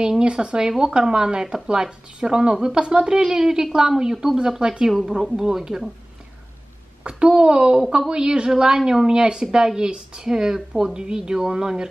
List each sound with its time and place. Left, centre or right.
0.2 s speech: centre
4.9 s speech: centre
7.0 s speech: centre